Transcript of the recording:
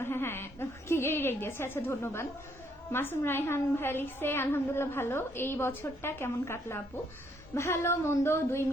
হ্যাঁ, খিচুড়ি রেখে দিয়েছে, আচ্ছা ধন্যবাদ। মাসুম রায়হান ভাই লিখছে আলহামদুলিল্লাহ ভালো, এই বছরটা কেমন কাটলো আপু? ভালো মন্দ দুই।